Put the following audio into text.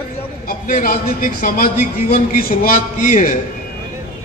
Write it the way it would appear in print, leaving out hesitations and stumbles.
अपने राजनीतिक सामाजिक जीवन की शुरुआत की है।